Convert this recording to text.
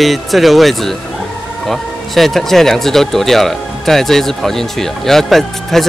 这个位置，哇，现在两只都躲掉了，刚才这一只跑进去了，然后拍摄。